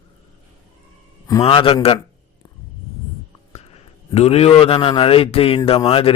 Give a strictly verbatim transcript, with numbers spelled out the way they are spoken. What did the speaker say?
மாதங்கன். துரியோதனன் அழைத்து இந்த மாதிரி.